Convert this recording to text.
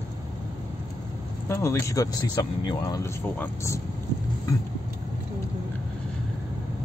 Well, at least you got to see something New Islanders for once.